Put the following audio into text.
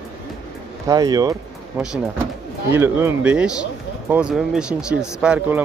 Tayyor mashina. Yili 15, hozir 15-yil Spark.